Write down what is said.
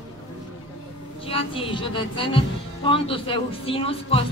Asociației Județene Pontus Euxinus.